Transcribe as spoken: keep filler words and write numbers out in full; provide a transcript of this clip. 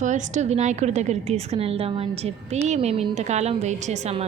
First వినాయకుడి దగ్గరికి తీసుకుని వెళ్దామని చెప్పి మేము ఇంతకాలం వెయిట్ చేసాము.